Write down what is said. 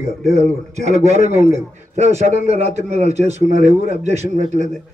చాలా ఘోరంగా ఉండేది. సడన్గా రాత్రి మీద వాళ్ళు చేసుకున్నారు, ఎవరు అబ్జెక్షన్ పెట్టలేదు.